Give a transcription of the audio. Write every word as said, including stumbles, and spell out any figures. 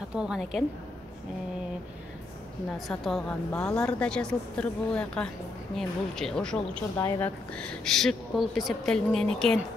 Сатып алган экен. Мына, сатып алган баалары да жазылыптыр бул жака. Бул ошол учурда аябай шик болуп эсептелинген экен.